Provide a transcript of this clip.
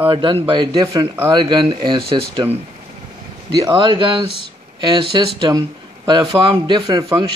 Are done by different organ and system. The organs and system perform different functions.